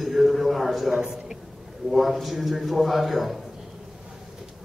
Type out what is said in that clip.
You're the real Naruto. 1, 2, 3, 4, 5, go.